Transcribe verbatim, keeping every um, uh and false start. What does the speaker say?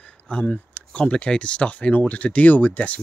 um, complicated stuff in order to deal with decimal.